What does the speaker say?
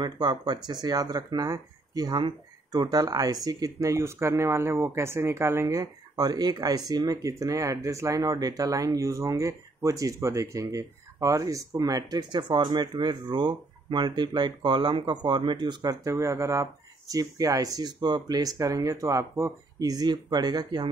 को आपको अच्छे से याद रखना है कि हम टोटल आईसी कितने यूज़ करने वाले हैं वो कैसे निकालेंगे और एक आईसी में कितने एड्रेस लाइन और data line use होंगे वो चीज़ को देखेंगे। और इसको मैट्रिक्स के फॉर्मेट में रो मल्टीप्लाइड कॉलम का फॉर्मेट यूज़ करते हुए अगर आप चिप के आईसीज को प्लेस करेंगे तो आपको इजी पड़ेगा कि हम।